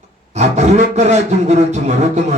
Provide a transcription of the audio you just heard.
ఆ పరలోక రాజ్యం గురించి మరొక మాట.